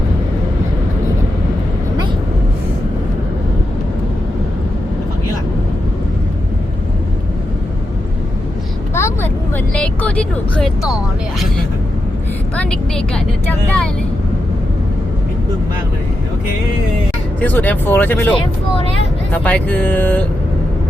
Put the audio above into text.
ตรงนี้เนี่ยเห็นไหม แล้วฝั่งนี้ล่ะ บ้าเหมือนเลโก้ที่หนูเคยต่อเลยอะ ตอนเด็กๆอะหนูจำได้เลย บิ๊กบึ้มมากเลย โอเค ที่สุด M4 แล้วใช่ไหมลูก M4 แล้ว ต่อไปคือ